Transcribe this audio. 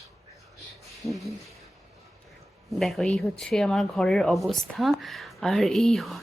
দেখো, এই হচ্ছে আমার ঘরের অবস্থা। আর এই।